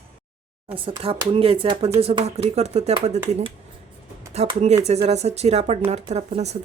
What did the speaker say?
असं थापून घ्यायचं आहे. आपण जसं भाकरी करतो त्या पद्धतीने थापून घ्यायचं आहे. जर असा चिरा पडणार तर आपण असं.